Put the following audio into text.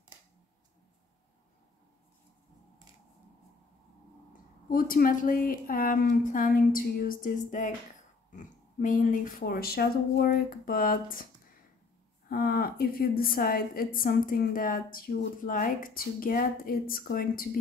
Ultimately, I'm planning to use this deck mainly for shadow work, but if you decide it's something that you would like to get, it's going to be